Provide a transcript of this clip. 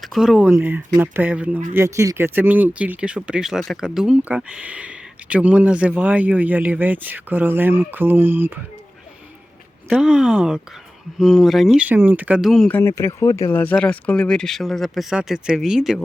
Корони, напевно. Це мені тільки що прийшла така думка, чому називаю ялівець королем клумб. Так, ну, раніше мені така думка не приходила. Зараз, коли вирішила записати це відео,